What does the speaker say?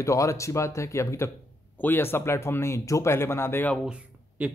तो और अच्छी बात है कि अभी तक कोई ऐसा प्लेटफॉर्म नहीं जो पहले बना देगा वो एक।